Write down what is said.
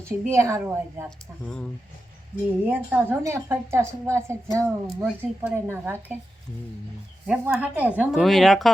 પછી બે હારો જ રાખતા. ને એ તો જો ને ફરતા સુવા છે, જ્યાં મરજી પડે ના રાખે. હે પણ હાટે જમાનો. તુંય રાખા.